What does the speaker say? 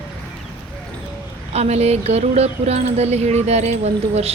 ಆಮೇಲೆ ಗರುಡ ಪುರಾಣದಲ್ಲಿ ಹೇಳಿದ್ದಾರೆ, ಒಂದು ವರ್ಷ.